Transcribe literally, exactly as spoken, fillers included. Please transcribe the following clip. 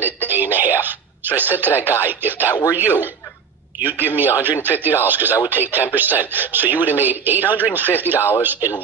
A day and a half. So I said to that guy, if that were you, you'd give me a hundred fifty dollars because I would take ten percent. So you would have made eight hundred fifty dollars in